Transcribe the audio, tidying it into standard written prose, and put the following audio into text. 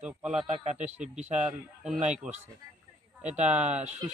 তো কলাটা কাটে সে বিশাল অন্যায় করছে। এটা।